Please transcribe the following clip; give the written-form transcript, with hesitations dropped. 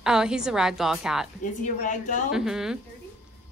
Oh, he's a ragdoll cat. Is he a ragdoll? Mm-hmm.